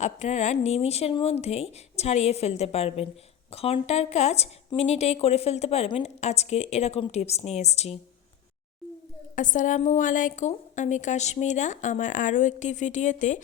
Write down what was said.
আপনারা নিমিষের মধ্যেই ছাড়িয়ে ফেলতে পারবেন। ঘন্টার কাজ মিনিটেই করে ফেলতে পারবেন। আজকে এরকম টিপস নিয়ে এসেছি। আসসালামু আলাইকুম, আমি কাশ্মীরা। আমার আরও একটি ভিডিওতে।